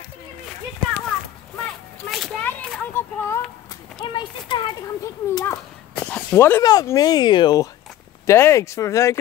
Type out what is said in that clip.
Just got lost. My dad and Uncle Paul and my sister had to come pick me up. What about me, you? Thanks for thinking.